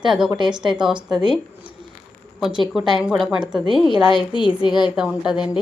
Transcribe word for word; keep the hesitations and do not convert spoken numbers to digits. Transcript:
అదొక టేస్ట్ అయితే వస్తుంది. కొంచెం ఎక్కువ టైం కూడా పడుతుంది. ఇలా అయితే ఈజీగా అయితే ఉంటుందండి.